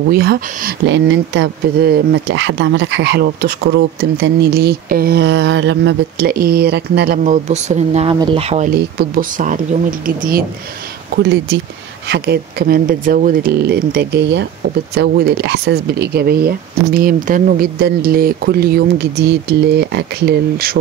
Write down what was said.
بتقويها، لأن انت لما تلاقي حد عملك حاجة حلوة بتشكره وبتمتني ليه. لما بتلاقي ركنة، لما بتبص للنعم اللي حواليك، بتبص على اليوم الجديد، كل دي حاجات كمان بتزود الإنتاجية وبتزود الإحساس بالإيجابية. بيمتنوا جدا لكل يوم جديد، لأكل، لشرب.